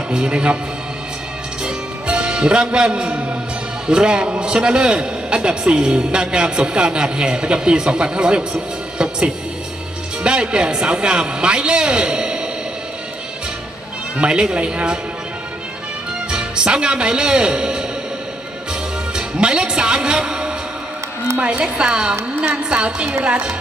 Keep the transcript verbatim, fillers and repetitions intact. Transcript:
นี้นะครับ รางวัล รองชนะเลิศอันดับ สี่ นางงามสงกรานต์หาดแห่ประจำปี สองพันห้าร้อยหกสิบ ได้แก่สาวงามหมายเลข หมายเลขอะไรครับ สาวงามหมายเลข หมายเลข สาม ครับ หมายเลขสามนางสาวตีรัตน์